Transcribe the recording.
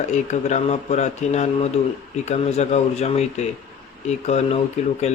1 ग्राम प्रथिनांमधून रिकामी जागा ऊर्जा मिळते. 1 9 किलो.